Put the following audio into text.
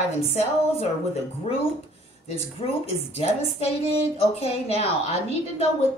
Themselves or with a group. This group is devastated. Okay, now I need to know what